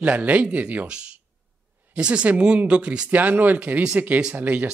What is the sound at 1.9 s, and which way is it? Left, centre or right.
Speech, centre.